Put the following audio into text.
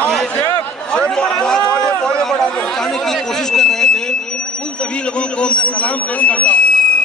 पहुंचाने की कोशिश कर रहे थे, उन सभी लोगों को मैं सलाम पेश करता हूँ।